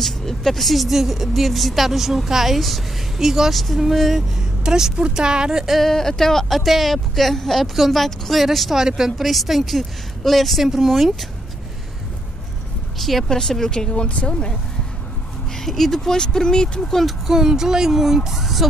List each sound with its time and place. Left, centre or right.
0.0 s speech: centre
3.5 s speech: centre
4.4 s speech: centre
5.9 s speech: centre
6.6 s speech: centre
9.2 s speech: centre
13.3 s speech: centre
15.5 s speech: centre
17.3 s speech: centre